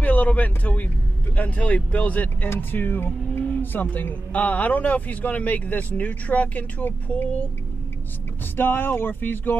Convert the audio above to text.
Be a little bit until he builds it into something. I don't know if he's going to make this new truck into a pool style or if he's going.